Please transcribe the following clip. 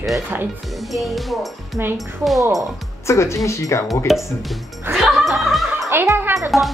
觉材质。便宜货。没错。这个惊喜感我给4分。哎，但它的光。